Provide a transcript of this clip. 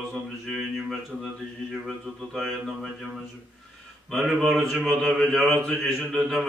Sandu Jive Nyuma Chanda Dishin Jive Zutu Taya Nama Jama Shiva Mali Baru Chimba Tabe Jawa Tsuji Shindu Tama.